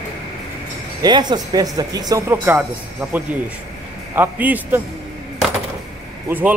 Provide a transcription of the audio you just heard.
Essas peças aqui que são trocadas na ponte de eixo. A pista, os